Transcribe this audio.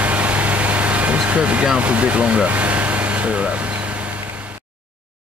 We'll just keep it going for a bit longer. See what happens.